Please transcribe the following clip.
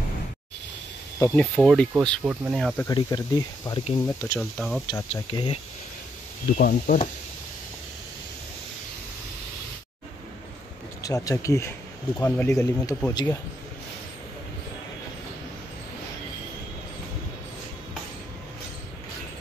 तो अपनी Ford eco sport मैंने यहाँ पे खड़ी कर दी पार्किंग में। तो चलता हूँ अब चाचा के दुकान पर। चाचा की दुकान वाली गली में तो पहुँच गया।